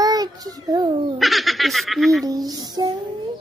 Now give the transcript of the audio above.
Speedy.